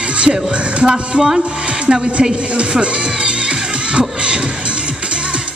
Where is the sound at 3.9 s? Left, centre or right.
Right.